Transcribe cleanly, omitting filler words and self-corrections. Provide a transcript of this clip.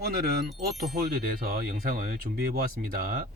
오늘은 오토 홀드에 대해서 영상을 준비해 보았습니다.